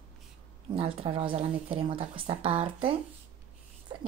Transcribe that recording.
Un'altra rosa la metteremo da questa parte.